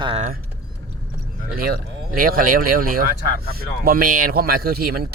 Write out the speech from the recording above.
เลี้ยวเลี้ยวค่ะเลี้ยวเลี้ยวเลี้ยว มหาชาติครับพี่น้อง บอแมนความหมายคือที่มัน